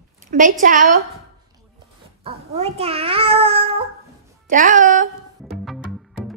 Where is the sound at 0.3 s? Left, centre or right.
Centre.